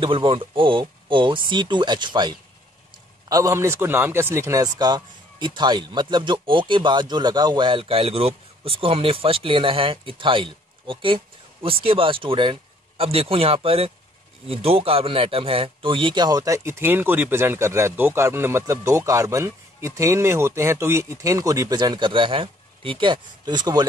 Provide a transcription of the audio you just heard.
Double bond O O C2H5। अब हमने इसको नाम कैसे लिखना है इसका, इथाइल, मतलब जो O के बाद जो लगा हुआ है अल्काइल ग्रुप उसको हमने फर्स्ट लेना है इथाइल। ओके, उसके बाद स्टूडेंट अब देखो यहाँ पर ये दो कार्बन एटम है, तो ये क्या होता है, इथेन को रिप्रेजेंट कर रहा है। दो कार्बन मतलब दो कार्बन इथेन में होते हैं, तो ये इथेन को रिप्रेजेंट कर रहा है, ठीक है। तो इसको बोलेंगे।